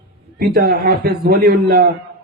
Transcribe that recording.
পিতা হাফেজ ওয়ালিউল্লাহ।